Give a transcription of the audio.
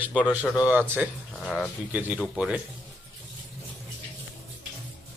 বড় সড়ো আছে, 2 কেজির উপরে।